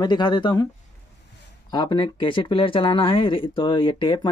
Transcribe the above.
मैं दिखा देता हूँ। आपने कैसेट प्लेयर चलाना है तो ये टेप।